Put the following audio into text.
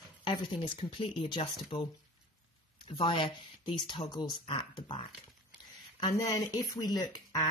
Everything is completely adjustable via these toggles at the back. And then if we look